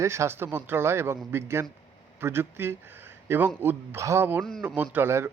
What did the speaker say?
স্বাস্থ্য মন্ত্রণালয় এবং বিজ্ঞান, প্রযুক্তি এবং উদ্ভাবন মন্ত্রণালয়ের।